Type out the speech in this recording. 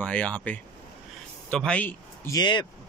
है यहाँ पे। तो भाई ये।